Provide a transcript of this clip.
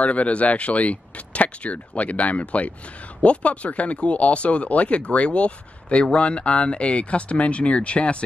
Part of it is actually textured like a diamond plate. Wolfpups are kind of cool also. Like a gray wolf, they run on a custom engineered chassis.